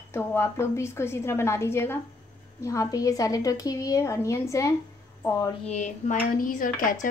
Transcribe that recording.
तो आप लोग भी इसको इसी तरह बना लीजिएगा। यहाँ पे ये सैलेड रखी हुई है, अनियंस हैं और ये मायोनीज़ और केचप।